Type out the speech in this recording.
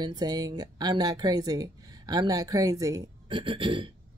And saying, I'm not crazy. I'm not crazy.